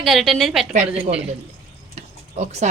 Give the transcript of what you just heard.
గరిటె అనేది పెట్టకూడదండి. పెట్టకూడదండి. ఒకసారి.